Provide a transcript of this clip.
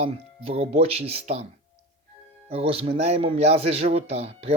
В робочий стан. Розминаємо м'язи живота.